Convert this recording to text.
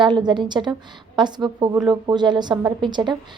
ధరించడం, పసుపు పువ్వులు పూజలు సమర్పించడం.